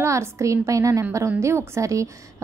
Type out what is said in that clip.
Are screen పైన number ఉంది, ఒకసారి.